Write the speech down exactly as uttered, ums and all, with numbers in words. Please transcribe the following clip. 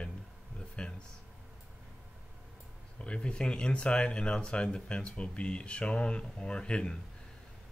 The fence. So everything inside and outside the fence will be shown or hidden.